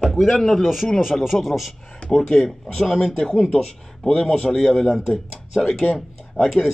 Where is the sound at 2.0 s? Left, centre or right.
Centre.